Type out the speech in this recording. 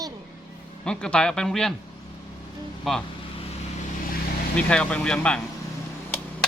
น้องกระต่ายเอาไปโรงเรียน บ่ มีใครเอาไปโรงเรียนบ้าง